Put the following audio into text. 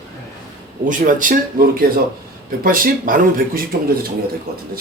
50한 7? 뭐 이렇게 해서 180, 많으면 190 정도에서 정리가 될 것 같은데.